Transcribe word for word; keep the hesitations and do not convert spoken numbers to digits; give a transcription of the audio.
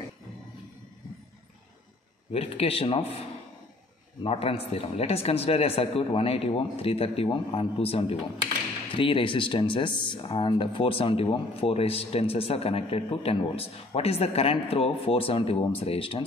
Verification of Norton's theorem. Let us consider a circuit one eighty ohm, three thirty ohm and two seventy ohm. Three resistances and four seventy ohm, four resistances are connected to ten volts. What is the current through four seventy ohms resistance?